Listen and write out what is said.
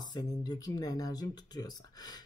Senin diyor. Kimle enerjim tutuyorsa.